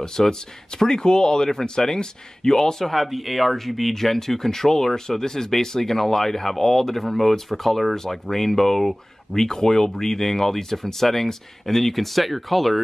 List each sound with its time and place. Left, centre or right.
0.3 s speech: left
2.9 s speech: centre